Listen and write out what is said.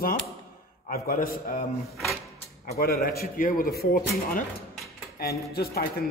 Out. I've got a ratchet here with a 14 on it, and just tighten.